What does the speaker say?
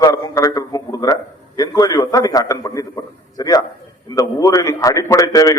கலெக்டருக்கும் கொடுக்குறேன். என்கொயரி வந்தா நீங்க அட்டன் பண்ணி இது பண்ணுங்க, சரியா? இந்த ஊரில் அடிப்படை தேவைகள்.